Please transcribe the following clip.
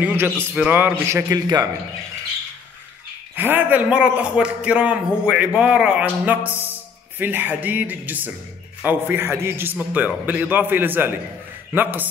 يوجد اصفرار بشكل كامل. هذا المرض أخوة الكرام هو عبارة عن نقص في الحديد الجسم أو في حديد جسم الطيرة، بالإضافة إلى ذلك نقص.